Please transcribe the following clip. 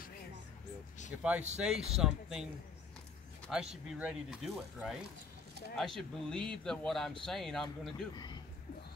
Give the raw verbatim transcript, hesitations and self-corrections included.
If I say something, I should be ready to do it, right? I should believe that what I'm saying I'm gonna do.